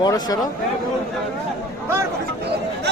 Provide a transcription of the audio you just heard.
বড় সড়ো।